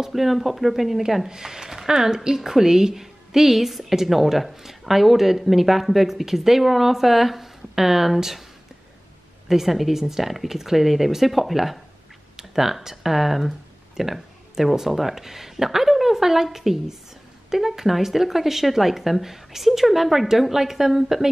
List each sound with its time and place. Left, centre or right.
0.0 s speech: centre
1.3 s a woman's voice: centre
9.5 s a woman's voice: centre